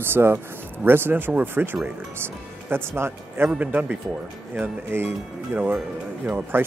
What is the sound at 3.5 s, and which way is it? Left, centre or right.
Speech, right.